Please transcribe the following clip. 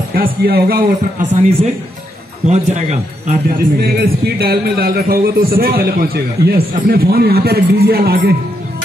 अभ्यास किया होगा वो आसानी से पहुंच जाएगा। जिसने अगर स्पीड डायल में डाल रखा होगा तो सबसे पहले पहुंचेगा। यस, अपने फोन यहाँ पे रख दीजिए आगे।